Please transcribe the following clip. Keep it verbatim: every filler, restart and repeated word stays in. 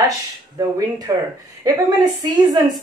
The winter. எப்பவுமே seasons.